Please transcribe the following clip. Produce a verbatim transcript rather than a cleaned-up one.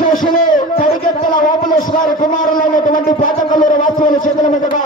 తడికెత్తల ఓపులేష్ గారి కుమారులైనటువంటి పాతకల్లూరు వాస్తవుల చేతుల మీదుగా.